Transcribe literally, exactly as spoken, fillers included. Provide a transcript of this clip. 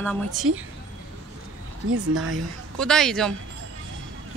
Нам идти? Не знаю. Куда идем?